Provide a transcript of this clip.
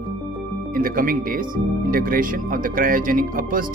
In the coming days, integration of the cryogenic upper